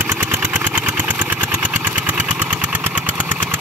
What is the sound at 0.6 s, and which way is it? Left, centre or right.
Vehicle, right.